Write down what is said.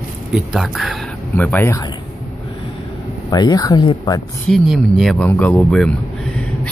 Итак, мы поехали. Поехали под синим небом голубым.